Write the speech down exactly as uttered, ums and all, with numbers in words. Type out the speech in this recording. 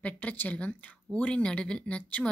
பெற்ற செல்வம் ஊரின் நடுவில் நச்சு.